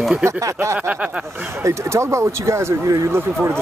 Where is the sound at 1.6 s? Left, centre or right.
Right.